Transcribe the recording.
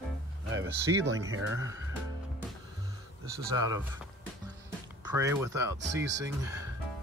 I have a seedling here. This is out of Pray Without Ceasing.